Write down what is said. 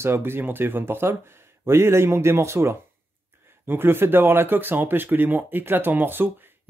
Ça va bousiller mon téléphone portable. Vous voyez, là, il manque des morceaux, là. Donc le fait d'avoir la coque, ça empêche que l'aimant éclate en morceaux.